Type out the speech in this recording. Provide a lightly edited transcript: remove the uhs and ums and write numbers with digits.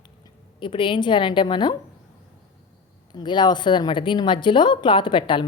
ఇప్పుడు ఏం చేయాలంటే మనం ఇలా వస్తుంది అనమాట. దీని మధ్యలో క్లాత్ పెట్టాలి.